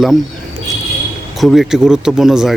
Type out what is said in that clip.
খুবই একটি গুরুত্বপূর্ণ জায়গা।